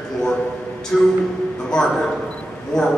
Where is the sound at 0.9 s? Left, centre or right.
Centre.